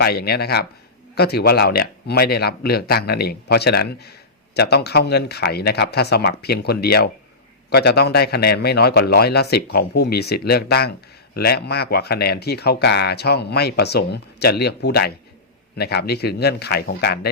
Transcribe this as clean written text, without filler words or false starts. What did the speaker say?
ไปอย่างนี้นะครับ ก็ถือว่าเราเนี่ยไม่ได้รับเลือกตั้งนั่นเอง เพราะฉะนั้น จะต้องเข้าเงื่อนไขนะครับ ถ้าสมัครเพียงคนเดียว ก็จะต้องได้คะแนนไม่น้อยกว่า10%ของผู้มีสิทธิ์เลือกตั้ง และมากกว่าคะแนนที่เขากาช่องไม่ประสงค์จะเลือกผู้ใด นะครับ นี่คือเงื่อนไขของการได้